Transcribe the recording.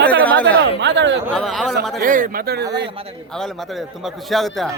ಆವೆಲ್ಲ ಮಾತಾಡಿ, ತುಂಬ ಖುಷಿ ಆಗುತ್ತೆ.